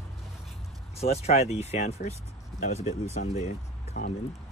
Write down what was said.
So let's try the fan first. That was a bit loose on the common.